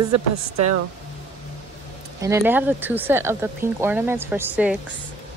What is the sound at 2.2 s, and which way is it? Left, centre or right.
Speech, centre.